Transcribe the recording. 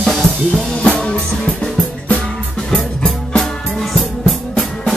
(no speech)